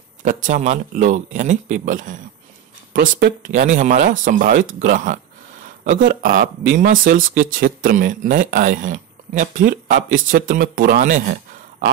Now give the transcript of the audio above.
कच्चा माल लोग यानी पीपल हैं। प्रोस्पेक्ट यानी हमारा संभावित ग्राहक। अगर आप बीमा सेल्स के क्षेत्र में नए आए हैं या फिर आप इस क्षेत्र में पुराने हैं,